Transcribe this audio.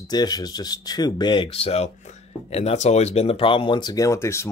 Dish is just too big, so, and that's always been the problem once again with these